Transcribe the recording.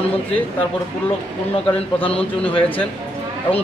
প্রধানমন্ত্রী, তারপর পূর্ণকালীন প্রধানমন্ত্রী উনি হয়েছেন এবং।